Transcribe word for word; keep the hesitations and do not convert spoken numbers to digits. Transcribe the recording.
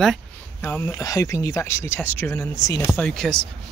There. Now I'm hoping you've actually test driven and seen a Focus.